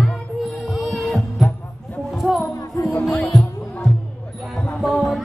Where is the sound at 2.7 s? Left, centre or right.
Left.